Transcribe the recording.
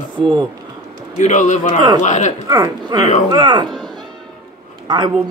Fool. You don't live on our planet. I will.